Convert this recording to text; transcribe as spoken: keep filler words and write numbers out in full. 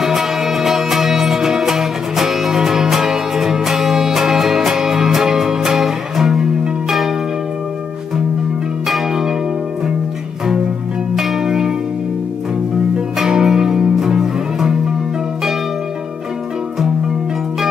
(no speech)